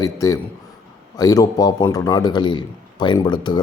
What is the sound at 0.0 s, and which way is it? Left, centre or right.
A man's voice, centre.